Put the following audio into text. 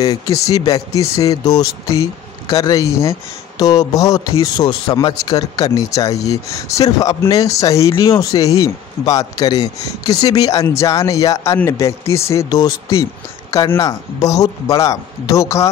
किसी व्यक्ति से दोस्ती कर रही हैं तो बहुत ही सोच समझ कर करनी चाहिए। सिर्फ अपने सहेलियों से ही बात करें। किसी भी अनजान या अन्य व्यक्ति से दोस्ती करना बहुत बड़ा धोखा।